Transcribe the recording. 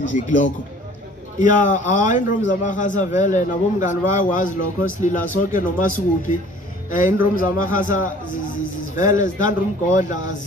Nje kilokho. Ya, hayi, iintombi zamarhasa vele nabomngani bayakwazi lokho, silila soke noma sikuphi. Iintombi zamarhasa vele zithanda umgodla.